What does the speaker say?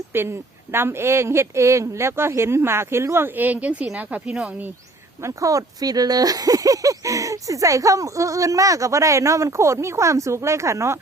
เป็นดำเองเฮ็ดเอง แล้วก็เห็นหมากเห็นร่วงเองจังสินะค่ะพี่น้องนี่ มันโคตรฟินเลย สิใส่คำอื่นๆมากกับอะไรเนาะมันโคตรมีความสุขเลยค่ะเนาะ